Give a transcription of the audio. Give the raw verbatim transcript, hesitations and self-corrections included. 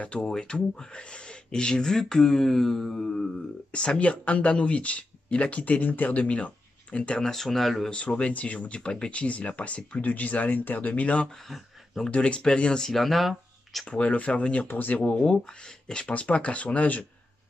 Et tout. Et j'ai vu que Samir Handanovic, il a quitté l'Inter de Milan. International slovène, si je vous dis pas de bêtises, il a passé plus de dix ans à l'Inter de Milan. Donc de l'expérience, il en a. Tu pourrais le faire venir pour zéro euro. Et je pense pas qu'à son âge,